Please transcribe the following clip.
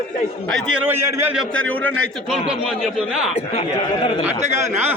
అయితే 27,000 చెప్తారు ఎవరన్నా అయితే తోలుకోము అని చెప్తున్నా. అట్లా కాదనా?